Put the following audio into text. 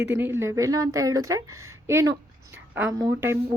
ಇದ್ದೀನಿ. ಲೆವೆಲ್ ಅಂತ ಹೇಳಿದ್ರೆ ಏನು, ಮೂರು ಟೈಮ್.